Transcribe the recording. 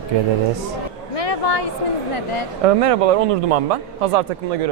Teşekkür ederiz. Merhaba, isminiz nedir? Merhabalar, Onur Duman ben. Hazar takımına görev